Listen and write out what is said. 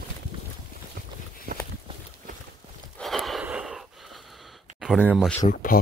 Putting in my shirt pocket.